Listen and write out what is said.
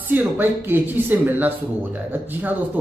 80 रुपए केजी से मिलना शुरू हो जाएगा। जी हाँ दोस्तों।